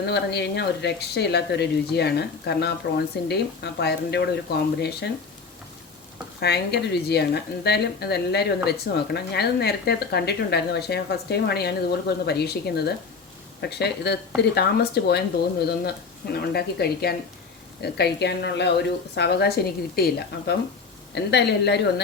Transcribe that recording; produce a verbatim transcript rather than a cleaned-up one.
എന്ന് പറഞ്ഞു കഴിഞ്ഞാൽ ഒരു രക്ഷയില്ലാത്തൊരു രുചിയാണ്. കാരണം ആ പ്രോൺസിൻ്റെയും ആ പയറിന്റെ കൂടെ ഒരു കോമ്പിനേഷൻ ഭയങ്കര രുചിയാണ്. എന്തായാലും അതെല്ലാവരും ഒന്ന് വെച്ച് നോക്കണം. ഞാനത് നേരത്തെ കണ്ടിട്ടുണ്ടായിരുന്നു, പക്ഷേ ഫസ്റ്റ് ടൈമാണ് ഞാൻ ഇതുപോലെ ഒന്ന് പരീക്ഷിക്കുന്നത്. പക്ഷേ ഇത് ഒത്തിരി താമസിച്ച് പോയെന്ന് തോന്നുന്നു. ഇതൊന്ന് ഉണ്ടാക്കി കഴിക്കാൻ കഴിക്കാനുള്ള ഒരു സാവകാശം എനിക്ക് കിട്ടിയില്ല. അപ്പം എന്തായാലും എല്ലാവരും ഒന്ന്.